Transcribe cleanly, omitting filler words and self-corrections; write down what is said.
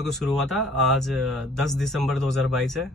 को शुरू हुआ था, आज 10 दिसंबर 2022 है।